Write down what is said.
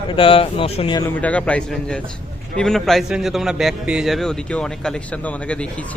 এটা 999 টাকা প্রাইস রেঞ্জে আছে। বিভিন্ন প্রাইস রেঞ্জে তোমরা ব্যাগ পেয়ে যাবে। ওদিকেও অনেক কালেকশন তোমাদেরকে দেখিয়েছি।